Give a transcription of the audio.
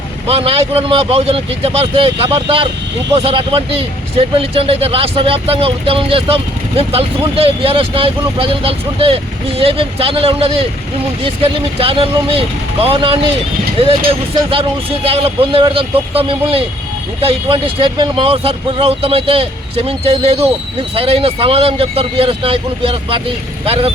మా నాయకులను, మా బహుజనులను కించపరిస్తే ఖబర్దార్. ఇంకోసారి అటువంటి స్టేట్మెంట్లు ఇచ్చినట్టయితే రాష్ట్ర వ్యాప్తంగా ఉద్యమం చేస్తాం. మేము తలుచుకుంటే, బీఆర్ఎస్ నాయకులు ప్రజలు తలుచుకుంటే మీ ఏబిఎం ఛానల్ ఉన్నది, మిమ్మల్ని తీసుకెళ్ళి మీ ఛానల్ను, మీ భవనాన్ని ఏదైతే హుస్సేన్ సార్ హుస్సేన్ సాగర్లో బొంద పెడతాం, తొక్కుతాం మిమ్మల్ని. ఇంకా ఇటువంటి స్టేట్మెంట్లు మరోసారి పునరావృతం అయితే క్షమించేది లేదు. మీకు సరైన సమాధానం చెప్తారు బీఆర్ఎస్ నాయకులు, బీఆర్ఎస్ పార్టీ కార్యకర్తలు.